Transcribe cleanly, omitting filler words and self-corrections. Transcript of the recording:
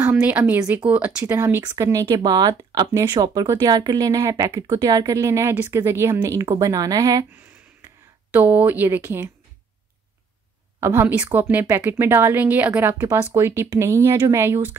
हमने अमेज़े को अच्छी तरह मिक्स करने के बाद अपने शॉपर को तैयार कर लेना है, पैकेट को तैयार कर लेना है जिसके ज़रिए हमने इनको बनाना है। तो ये देखें, अब हम इसको अपने पैकेट में डाल लेंगे। अगर आपके पास कोई टिप नहीं है जो मैं यूज़